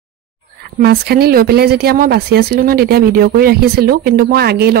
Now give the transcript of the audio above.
মাছখিনি লৈ পেলাই যেতিয়া মই বাচি আছিলোঁ ন, তেতিয়া ভিডিঅ' কৰি ৰাখিছিলোঁ, কিন্তু মই আগেই।